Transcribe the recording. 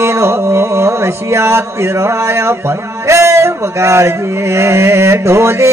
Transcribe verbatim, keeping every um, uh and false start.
Russia તિરાય પંજે વગાડજે ઢોલી.